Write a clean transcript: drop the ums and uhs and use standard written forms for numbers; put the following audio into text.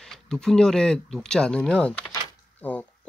높은 열에 녹지 않으면